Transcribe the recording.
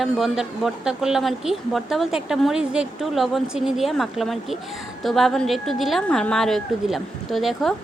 ভর্তা করলাম আর কি। ভর্তা বলতে একটা মরিচ দিয়ে একটু লবণ চিনি দিয়ে মাখলাম আর কি। তো বাবানরে একটু দিলাম আর মারও একটু দিলাম। তো দেখো।